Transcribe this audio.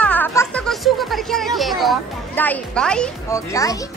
Ah, pasta col sugo per Chiara e Diego. Dai, vai, ok.